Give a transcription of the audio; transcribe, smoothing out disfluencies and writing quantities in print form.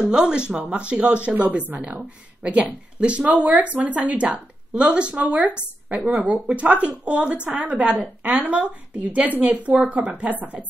Lo lishmo machshiro shelo bizmano. Again, lishmo works when it's on your dalet. Lo lishmo works, right? Remember, we're talking all the time about an animal that you designate for Korban Pesach at